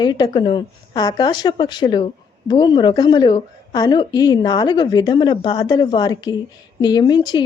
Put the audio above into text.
చేయుటకును ఆకాశ పక్షులు, భూమృగములు అను ఈ నాలుగు విధముల బాధలు వారికి నియమించి.